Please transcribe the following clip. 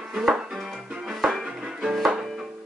(no speech)